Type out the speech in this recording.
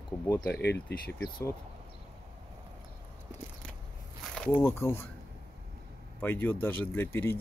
Кубота L1500. Колокол пойдет даже для